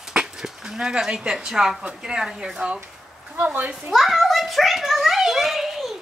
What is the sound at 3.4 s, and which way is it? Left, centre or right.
Speech, right.